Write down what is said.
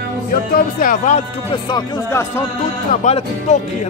E eu tenho observado que o pessoal aqui, os garçons, tudo trabalha com touquinha.